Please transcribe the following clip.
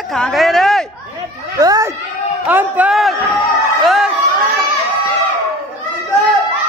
कहाँ गए रे? अंपायर।